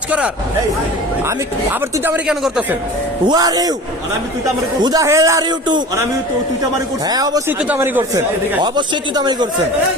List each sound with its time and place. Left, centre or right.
2.0 s speech: centre
3.2 s speech: centre
4.8 s speech: centre
7.1 s speech: centre